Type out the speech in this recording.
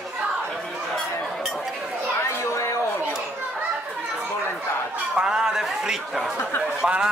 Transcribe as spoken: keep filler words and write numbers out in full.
Aglio e olio sbollentati. Panate fritte. Panate.